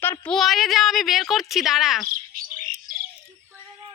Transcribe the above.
তোর পরে যা, আমি বের করছি, দাঁড়া।